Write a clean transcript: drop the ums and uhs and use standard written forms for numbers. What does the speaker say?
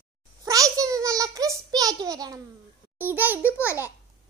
Fry ചെയ്ത് നല്ല crispy ആയിട്ട് വരണം. ഇതുപോലെ.